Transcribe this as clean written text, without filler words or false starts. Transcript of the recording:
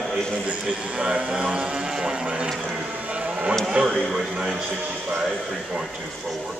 855 pounds and 2.92. 130 weighs 965, 3.24.